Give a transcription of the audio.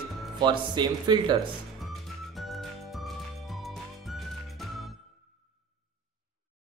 for same filters.